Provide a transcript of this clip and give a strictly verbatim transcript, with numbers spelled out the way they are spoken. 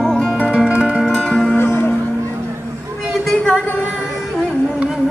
Me dejaré.